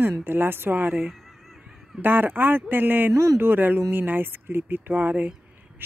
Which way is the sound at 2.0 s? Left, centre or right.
Right.